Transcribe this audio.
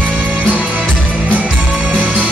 (no speech)